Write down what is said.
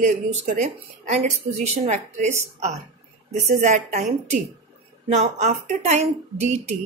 Use करें, and its position vector is r. This is at time t. Now after time dt,